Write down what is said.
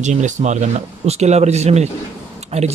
Gmail इस्तेमाल करना। उसके अलावा रजिस्टर में।